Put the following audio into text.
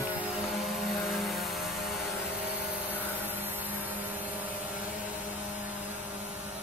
(no speech)